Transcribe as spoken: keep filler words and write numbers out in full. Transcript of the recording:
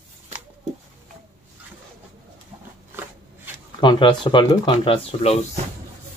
Contrast பல்லு, contrast blouse.